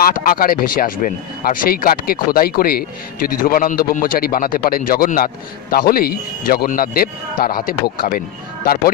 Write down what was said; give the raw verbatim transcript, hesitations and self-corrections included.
কাঠ আকারে ভেসে আসবেন। আর সেই কাঠকে খোদাই করে যদি ধ্রুবানন্দ ব্রহ্মচারী বানাতে পারেন জগন্নাথ, তাহলেই জগন্নাথ দেব তার হাতে ভোগ খাবেন। তারপর।